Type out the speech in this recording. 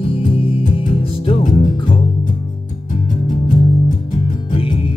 Please don't call.